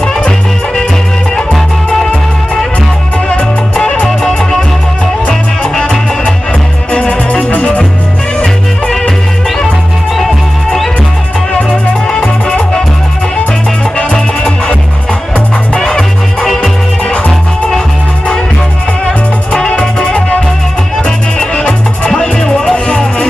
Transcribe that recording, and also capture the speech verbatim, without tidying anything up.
Jaime Guaraca.